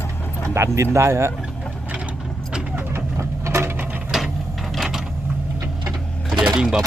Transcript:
ดันดินได้ฮะ เคลียร์ริ่งเ